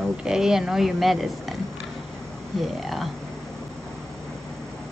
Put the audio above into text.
Okay, and all your medicine. Yeah.